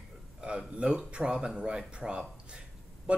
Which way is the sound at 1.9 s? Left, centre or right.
Centre.